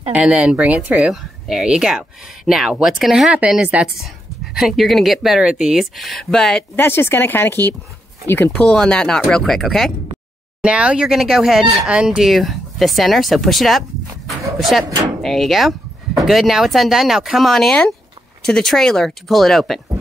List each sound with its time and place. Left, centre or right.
0.1 s a woman's voice: centre
1.1 s speech: centre
3.7 s a woman's voice: centre
4.6 s speech: centre
6.7 s speech: left
8.5 s speech: centre
10.6 s a woman's voice: centre
11.1 s speech: centre
11.9 s a woman's voice: centre
12.3 s speech: centre